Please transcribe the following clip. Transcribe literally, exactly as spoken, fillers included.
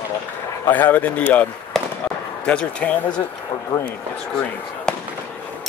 I have it in the um, uh, desert tan, is it? Or green? It's green.